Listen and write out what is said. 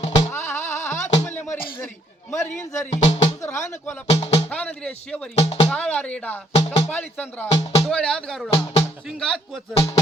हा हा हा हाच म्हणले मरीन झरी मरीन झरी तुझं राहण कोल्हापूर ठाण दिले शेवरी काळा रेडा कपाळी चंद्रा डोळ्यात गारुडा शिंगात कोच.